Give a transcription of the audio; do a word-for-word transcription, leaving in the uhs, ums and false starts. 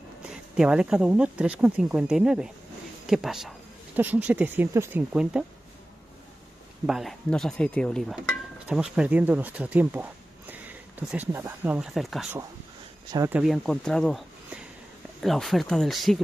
Te vale cada uno tres con cincuenta y nueve. ¿Qué pasa? ¿Estos son setecientos cincuenta? Vale, no es aceite de oliva. Estamos perdiendo nuestro tiempo. Entonces nada, no vamos a hacer caso. Sabe que había encontrado la oferta del siglo.